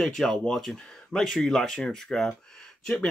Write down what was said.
Appreciate y'all watching. Make sure you like, share, and subscribe. Check me